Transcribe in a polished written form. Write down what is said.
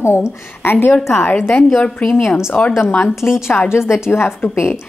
Home and your car, then your premiums or the monthly charges that you have to pay